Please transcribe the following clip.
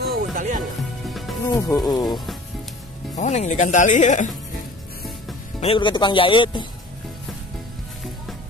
Oh, talian. Oh, neng likan tali ya. Ini kudu ke tukang jahit.